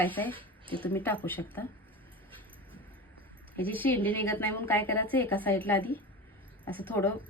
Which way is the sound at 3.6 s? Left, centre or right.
Centre.